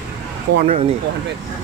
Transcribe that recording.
400 only. 400.